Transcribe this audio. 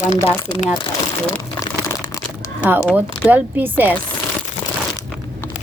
One dozen yata ito. Ah, oh, 12 pieces.